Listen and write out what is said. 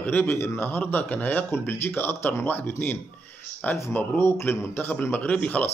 المغربي النهارده كان هياكل بلجيكا أكتر من 1 و2. الف مبروك للمنتخب المغربي. خلاص.